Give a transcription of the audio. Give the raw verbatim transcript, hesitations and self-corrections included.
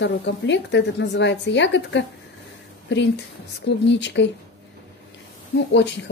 Второй комплект. Этот называется «Ягодка». Принт с клубничкой. Ну, очень